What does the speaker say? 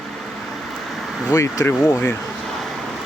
Вий тривоги.